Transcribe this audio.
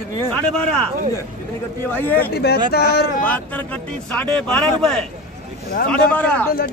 12.5। कितनी कट्टी है भाई ये? कट्टी 72। 72 कट्टी 12.5 रुपए, 12.5।